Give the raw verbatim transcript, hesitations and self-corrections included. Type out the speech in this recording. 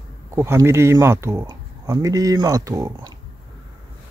こうファミリーマート、ファミリーマート。